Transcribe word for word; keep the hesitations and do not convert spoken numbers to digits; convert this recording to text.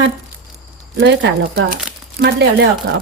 ด เลยค่ะแล้วก็มัดแล้วแล้วก็เอา